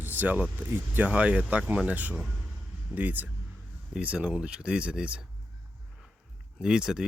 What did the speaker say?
Взяло і тягає так мене, що. Дивіться. Дивіться на вудочку, дивіться, дивіться. Дивіться, дивіться.